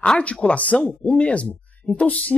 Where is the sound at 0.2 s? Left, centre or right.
Left.